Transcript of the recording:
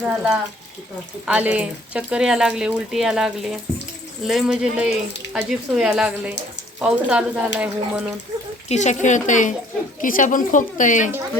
झाला, आले चक्कर या लागले, उलटी या लागले, लय म्हणजे लय अजीब सोया लागले. पाऊस चालू झालाय हो म्हणून. किशा खेळतय, किशा पण खोकतय.